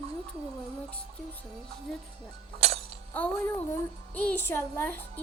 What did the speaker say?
YouTuber olmak istiyorsanız lütfen abone olun. İnşallah.